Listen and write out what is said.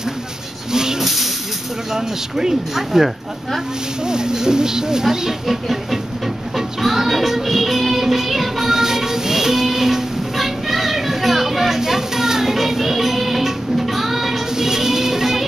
You put it on the screen. Yeah. Oh, goodness sakes.